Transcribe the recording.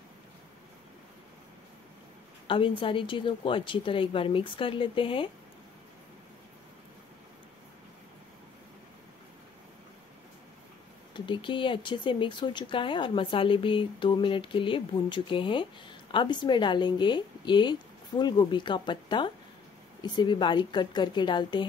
अब इन सारी चीज़ों को अच्छी तरह एक बार मिक्स कर लेते हैं। तो देखिए ये अच्छे से मिक्स हो चुका है और मसाले भी 2 मिनट के लिए भून चुके हैं। अब इसमें डालेंगे ये फूल गोभी का पत्ता, इसे भी बारीक कट करके डालते हैं।